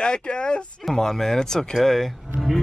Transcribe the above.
Jackass! Come on, man, it's okay.